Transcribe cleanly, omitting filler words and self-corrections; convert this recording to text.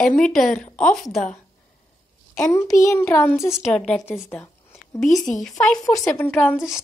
Emitter of the NPN transistor, that is the BC547 transistor.